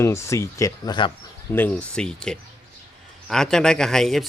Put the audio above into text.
147 นะครับ 147 จังใดก็ให้